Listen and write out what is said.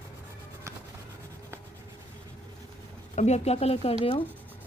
अभी आप क्या कलर कर रहे हो?